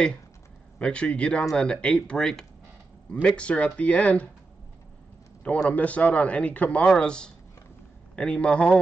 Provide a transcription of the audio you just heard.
Make sure you get on that 8 break mixer at the end. Don't want to miss out on any Kamaras, any Mahomes.